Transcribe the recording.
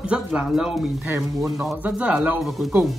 Rất là lâu, mình thèm muốn nó rất rất là lâu và cuối cùng.